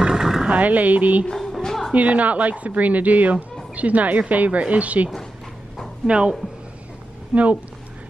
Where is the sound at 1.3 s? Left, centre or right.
Centre.